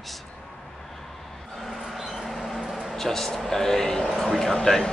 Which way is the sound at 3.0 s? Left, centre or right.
Centre.